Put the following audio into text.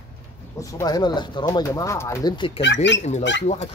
بصوا بقى هنا الاحترام يا جماعة، علمت الكلبين ان لو في واحد.